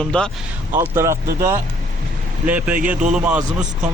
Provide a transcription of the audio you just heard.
Alt tarafta da LPG dolum ağzımız.